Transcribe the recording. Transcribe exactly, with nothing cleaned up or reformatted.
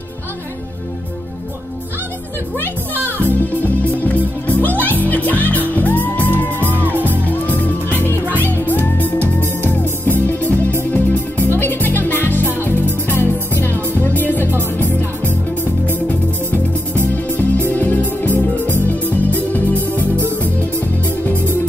Okay. Oh, this is a great song! Who likes Madonna? I mean, right? But we did like a mashup, because, you know, we're musical and stuff.